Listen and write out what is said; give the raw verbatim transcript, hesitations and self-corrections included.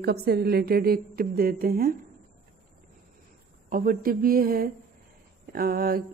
makeup से related एक tip देते हैं और वो टिप ये है आ,